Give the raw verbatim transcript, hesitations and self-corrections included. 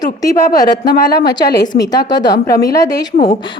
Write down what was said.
Trupti Babar, Ratnamala Machale, Smita Kadam, Pramila Deshmukh.